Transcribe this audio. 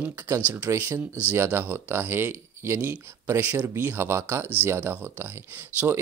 उनका कंसंट्रेशन ज़्यादा होता है, यानी प्रेशर भी हवा का ज़्यादा होता है। सो।